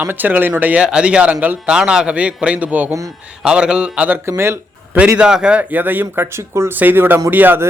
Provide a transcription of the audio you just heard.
அமைச்சர்களினுடைய அதிகாரங்கள் தானாகவே குறைந்து போகும். அவர்கள் அதற்கு மேல் பெரிதாக எதையும் கட்சிக்குள் செய்துவிட முடியாது.